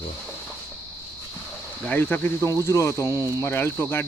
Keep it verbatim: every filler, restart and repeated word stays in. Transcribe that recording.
ગાયું થકીથી તો હું ઉજરો હતો. હું મારે અલ્ટો ગાડી.